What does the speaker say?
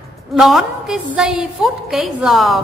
Đón cái giây phút, cái giờ.